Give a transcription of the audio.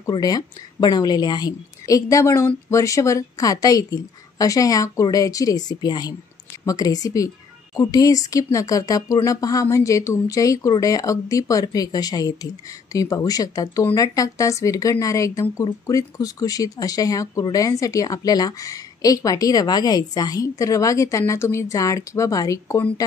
कुरडया बनवलेल्या आहे. एकदा बनवून वर्षभर खाता येतील अशा ह्या कुरडयाची रेसिपी आहे. मग रेसिपी कुठेही स्किप न करता पूर्ण पहा, म्हणजे तुमच्याही कुरडया अगदी परफेक्ट अशा येतील. तुम्ही पाहू शकता तोंडात टाकताच विरघळणाऱ्या एकदम कुरकुरीत खुसखुशीत अशा ह्या कुरडयांसाठी आपल्याला एक वाटी रवा घ्यायचा आहे. तर रवा घेताना तुम्ही जाड किंवा बारीक कोणता